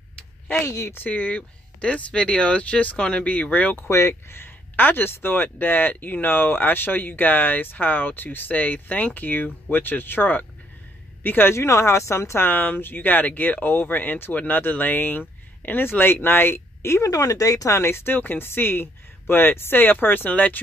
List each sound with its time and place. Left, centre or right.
0.7 s speech: left
0.9 s speech: left
3.9 s speech: left
11.5 s speech: left
12.4 s speech: left
17.1 s speech: left